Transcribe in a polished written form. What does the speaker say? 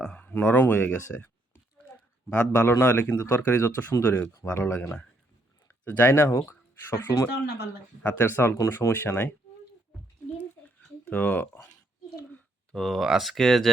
নরম হয়ে গেছে। ভাত ভালো না হলে কিন্তু তরকারি যত সুন্দরই হোক ভালো লাগে না। তো যাই না হোক, সবসময় হাতের চাউল কোনো সমস্যা নাই। তো তো আজকে যে।